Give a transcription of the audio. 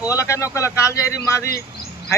వాళ్ళకన్నా ఒకళ్ళ కాల్ చేయరు. మాది.